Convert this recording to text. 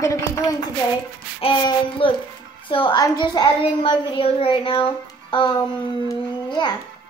Gonna be doing today. And look, so I'm just editing my videos right now. Yeah.